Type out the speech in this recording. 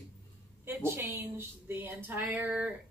It changed the entire